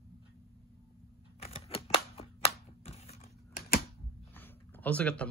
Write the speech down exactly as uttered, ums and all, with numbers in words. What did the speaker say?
Also got the